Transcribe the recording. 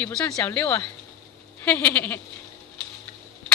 比不上小六啊，嘿嘿嘿嘿。